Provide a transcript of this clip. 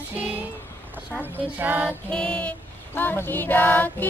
শাখে শাখে পাখি ডাকে।